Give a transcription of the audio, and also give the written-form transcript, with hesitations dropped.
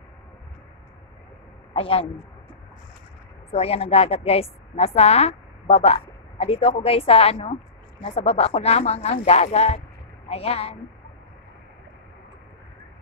Ayan. So, ayan ang dagat, guys. Nasa baba. Dito ako, guys, sa ano, nasa baba ko lamang ang dagat. Ayan.